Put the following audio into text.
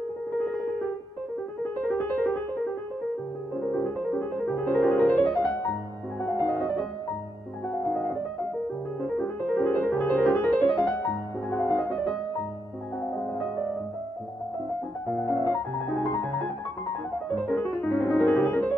(no speech)